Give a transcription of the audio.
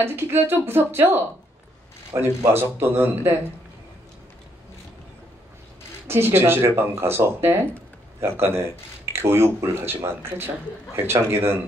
안 지키기가 좀 무섭죠? 아니 마석도는 네. 진실의 방. 진실의 방 가서 네. 약간의 교육을 하지만 그렇죠. 백창기는.